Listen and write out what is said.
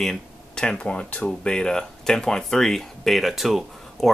10.2 beta, 10.3 beta 2, or